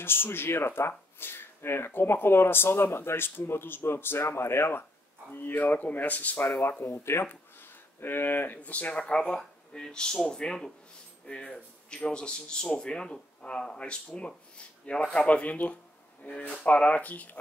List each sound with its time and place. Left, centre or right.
0.0 s speech: left
5.3 s speech: left
7.2 s a sound: left
8.5 s speech: left
8.9 s speech: centre